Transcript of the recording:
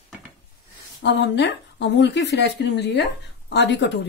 अब हमने अमूल की फ्रेश क्रीम ली है आधी कटोरी।